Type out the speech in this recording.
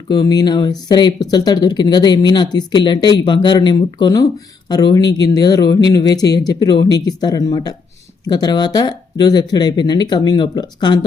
మీనా సరే పుస్తల తాడు దొరికింది కదా, మీనా తీసుకెళ్ళి అంటే ఈ బంగారం నేను ముట్టుకోను, ఆ రోహిణికి ఉంది కదా రోహిణి నువ్వే చేయని చెప్పి రోహిణికి ఇస్తారనమాట. ఇంకా తర్వాత ఈరోజు ఎపిసోడ్ అయిపోయిందండి. కమింగ్ అప్లో కాంతం.